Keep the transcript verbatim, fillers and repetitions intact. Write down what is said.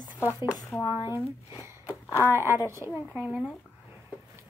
Fluffy slime. I added shaving cream in it.